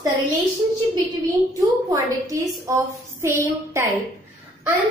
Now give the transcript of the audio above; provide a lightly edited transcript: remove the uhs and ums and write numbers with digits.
The relationship between two quantities of same type and